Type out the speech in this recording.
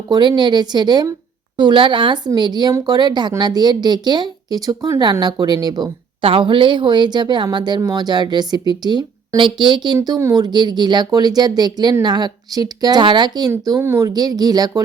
করে নেড়ে ছেড়ে চুলার আঁচ মিডিয়াম করে ঢাকনা দিয়ে ঢেকে কিছুক্ষণ রান্না করে নেব। তাহলেই হয়ে যাবে আমাদের মজার রেসিপিটি। অনেকেই কিন্তু মুরগির গিলা কলিজা দেখলে নাক ছিটকায়, যারা কিন্তু মুরগির গিলা।